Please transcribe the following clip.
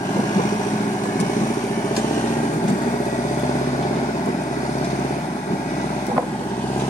(no speech)